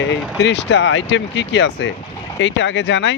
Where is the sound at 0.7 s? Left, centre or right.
Left.